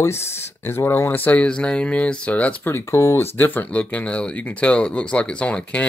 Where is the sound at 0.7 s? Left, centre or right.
Left.